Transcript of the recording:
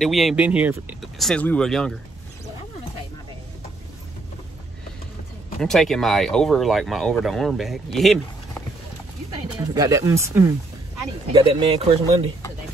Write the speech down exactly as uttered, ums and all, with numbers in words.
That we ain't been here for, since we were younger. Well, I want to take my bag. I'm taking my over, like my over the arm bag. You hear me? You think got that? Mm, mm. Got that man crush Monday.